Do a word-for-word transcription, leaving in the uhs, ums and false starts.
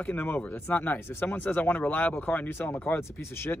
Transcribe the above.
Fucking them over. That's not nice. If someone says, I want a reliable car and you sell them a car that's a piece of shit.